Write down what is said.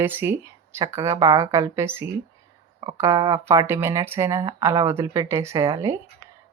వేసి చక్కగా బాగా కలిపేసి ఒక 40 మినిట్స్ అయినా అలా వదిలిపెట్టేసేయాలి.